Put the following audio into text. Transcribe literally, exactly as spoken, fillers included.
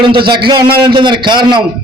ఇంత చక్కగా ఉన్నారంటే దానికి కారణం.